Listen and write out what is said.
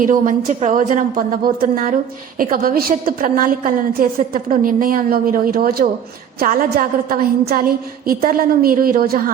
మీరు మంచి ప్రయోజనం పొందబోతున్నారు. ఇక భవిష్యత్తు ప్రణాళికలను చేసేటప్పుడు నిర్ణయంలో మీరు ఈరోజు చాలా జాగ్రత్త వహించాలి. ఇతరులను మీరు ఈరోజు